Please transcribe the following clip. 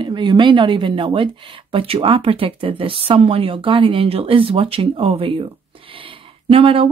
You may not even know it, but you are protected. There's someone, your guardian angel is watching over you. No matter